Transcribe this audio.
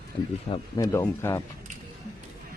สวัสดีครับ แม่ดมครับ